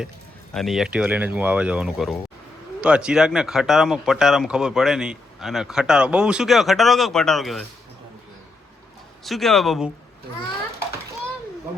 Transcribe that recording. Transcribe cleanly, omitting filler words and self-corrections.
અને એક્ટિવા લઈને જ હું આવવા જવાનું કરું. તો આ ચિરાગને ખટારામાં પટારામાં ખબર પડે નહીં. અને ખટારો બબુ શું કહેવાય? ખટારો કે પટારો કહેવાય? શું કહેવાય બબુ?